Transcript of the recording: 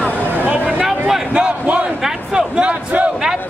Over not one, not one, not two, not two, not